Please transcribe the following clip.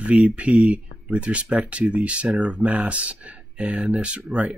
VP with respect to the center of mass, and this right.